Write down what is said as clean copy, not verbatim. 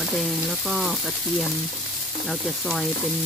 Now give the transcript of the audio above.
แดงแล้วก็กระเทียม เราจะซอยเป็น